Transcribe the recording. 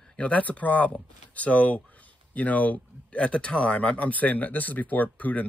You know, that's a problem. So, you know, at the time, I'm saying that this is before Putin.